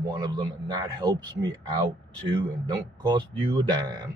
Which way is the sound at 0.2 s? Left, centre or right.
Centre.